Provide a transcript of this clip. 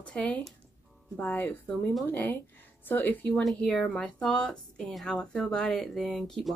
By Funmi Monet. So if you want to hear my thoughts and how I feel about it, then keep watching.